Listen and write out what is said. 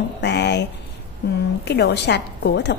Và cái độ sạch của thực.